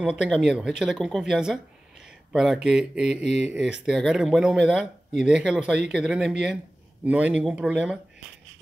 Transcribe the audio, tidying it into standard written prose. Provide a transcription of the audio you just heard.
No tenga miedo, échele con confianza para que agarren buena humedad y déjelos ahí que drenen bien, no hay ningún problema.